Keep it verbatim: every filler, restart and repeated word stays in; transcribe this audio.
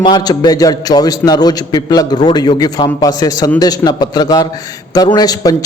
March બે હજાર ચોવીસના રોજ પીપલગ રોડ યોગી ફાર્મ પાસે સંદેશના પત્રકાર કરુણેશ પંચ.